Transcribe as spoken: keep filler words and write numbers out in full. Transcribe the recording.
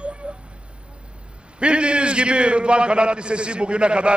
Bildiğiniz gibi Rıdvan Kanat Lisesi bugüne kadar